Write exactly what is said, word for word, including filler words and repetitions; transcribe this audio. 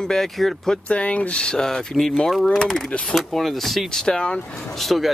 Back here to put things. Uh, if you need more room, you can just flip one of the seats down. Still got